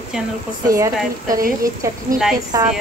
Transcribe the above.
Channel को share भी करें। ये चटनी के साथ।